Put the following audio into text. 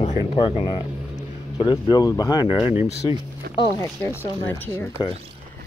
Okay, in the parking lot. So there's buildings behind there I didn't even see. Oh, heck, there's so much here. Okay.